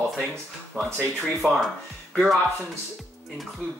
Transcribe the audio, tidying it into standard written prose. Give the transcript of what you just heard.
All things, once a tree farm. Beer options include